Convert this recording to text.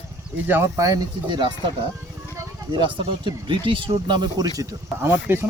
এই যে আমার পায়ের নিচে যে রাস্তাটা, এই রাস্তাটা হচ্ছে ব্রিটিশ রোড নামে পরিচিত। আমার পেছনে।